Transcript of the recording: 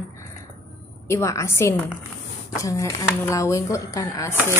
Iwak asin. Jangan anu lawuhe kok ikan asin.